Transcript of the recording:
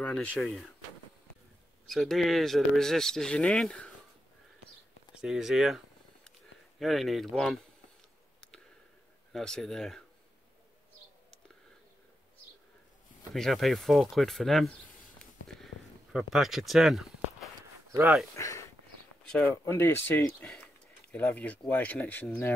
Around and show you. So these are the resistors you need. It's these here. You only need one. That's it there. I think I paid £4 for them, for a pack of 10. Right, so under your seat you'll have your wire connection there.